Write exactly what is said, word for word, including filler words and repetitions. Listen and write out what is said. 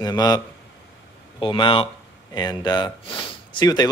Them up, pull them out, and uh, see what they